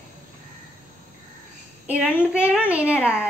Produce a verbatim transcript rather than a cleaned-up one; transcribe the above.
ఈ రెండు పేర్లు నేనే రాయాలి.